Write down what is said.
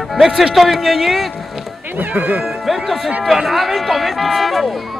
Nechceš to vyměnit? Vem to si, vem to sebou.